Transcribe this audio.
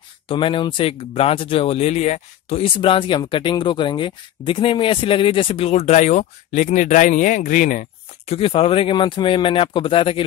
तो मैंने उनसे एक ब्रांच जो है वो ले ली है। तो इस ब्रांच की हम कटिंग ग्रो करेंगे। दिखने में ऐसी लग रही है जैसे बिल्कुल ड्राई हो, लेकिन ये ड्राई नहीं है, ग्रीन है। क्योंकि फरवरी के मंथ में मैंने आपको बताया था कि।